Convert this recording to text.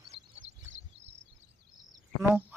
No.